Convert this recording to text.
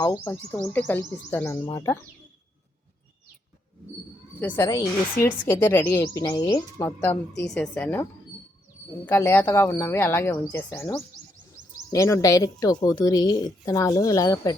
ఆవు పంచితం ఉంటే కల్పిస్తాను అనమాట. చూసారా, ఇవి సీడ్స్కి అయితే రెడీ అయిపోయినాయి. మొత్తం తీసేసాను. ఇంకా లేతగా ఉన్నవి అలాగే ఉంచేసాను. నేను డైరెక్ట్ ఒక తూరి విత్తనాలు ఇలాగ.